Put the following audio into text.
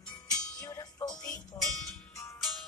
Beautiful people.